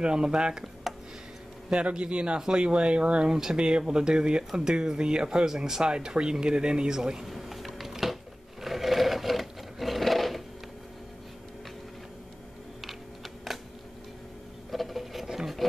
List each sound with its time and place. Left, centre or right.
0.0 s speech: centre
1.7 s speech: right
7.2 s sewing machine: centre
13.5 s a sound: centre
14.7 s sewing machine: centre